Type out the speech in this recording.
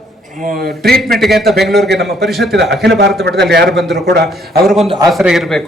ಟ್ರೀಟ್ಮೆಂಟ್ಗೆ ಅಂತ ಬೆಂಗಳೂರಿಗೆ ನಮ್ಮ ಪರಿಷತ್ತಿನ ಅಖಿಲ ಭಾರತ ಮಟ್ಟದಲ್ಲಿ ಯಾರು ಬಂದರೂ ಕೂಡ ಅವ್ರಿಗೊಂದು ಆಸರೆ ಇರಬೇಕು.